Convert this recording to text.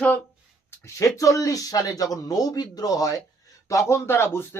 1946 সালে যখন নৌ বিদ্রোহ হয় তখন তারা বুঝতে